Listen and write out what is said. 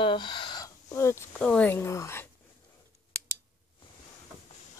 What's going on?